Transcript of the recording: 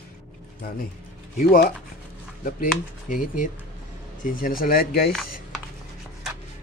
Nani. Hiwa. Daplin, ngingit-ngit. Sinsya na sa light, guys.